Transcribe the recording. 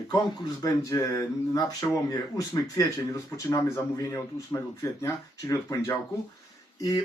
Konkurs będzie na przełomie 8 kwiecień, rozpoczynamy zamówienie od 8 kwietnia, czyli od poniedziałku. I